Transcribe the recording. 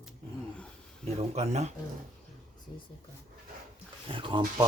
นี่ลงก่อนเนาะ เออ สีใส่ก่อน หอมป้อม